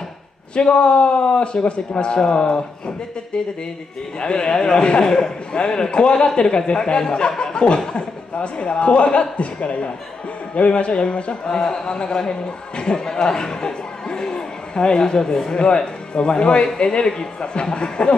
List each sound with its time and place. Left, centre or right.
0.6 s a man's voice: left
5.0 s speech: centre
5.6 s a man's voice: left